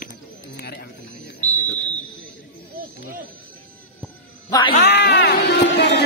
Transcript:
Ngarek aku tenang aja. Baik.